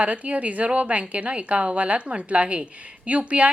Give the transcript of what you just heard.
भारतीय रिझर्व्ह बँकेनं एका अहवालात म्हटलं आहे. UPI.